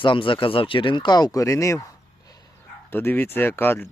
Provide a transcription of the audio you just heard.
Сам заказав черенка, укорінив. То дивіться, яка.